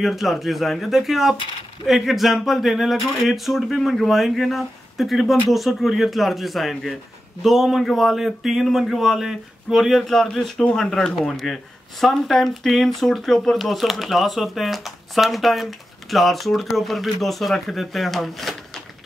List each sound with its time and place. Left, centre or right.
0.0 s speech: centre